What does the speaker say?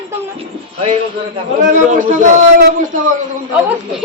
অবশ্যই।